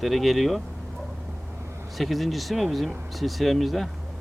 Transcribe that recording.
Geliyor. Sekizincisi mi bizim silsilemizde?